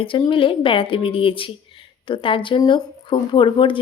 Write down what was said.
একজন মিলে বেড়াতে বেরিয়েছি। তো তার জন্য খুব ভোর ভোর।